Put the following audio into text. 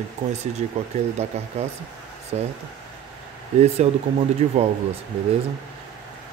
Coincidir com aquele da carcaça, certo? Esse é o do comando de válvulas, beleza?